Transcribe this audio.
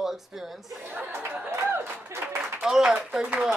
Experience. All right, thanks a lot.